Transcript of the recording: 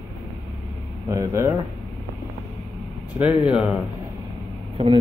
Hi there. Today, coming